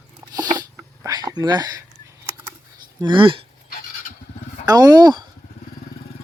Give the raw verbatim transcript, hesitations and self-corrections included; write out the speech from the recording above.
ไปเมื่อ อื้อ เอา